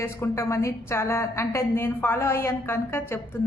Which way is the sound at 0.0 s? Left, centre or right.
Left.